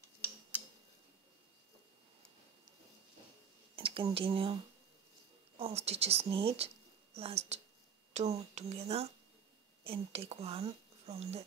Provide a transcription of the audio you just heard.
And continue all stitches neat, last two together, and take one from the